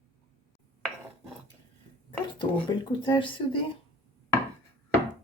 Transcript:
Картопельку теж сюди.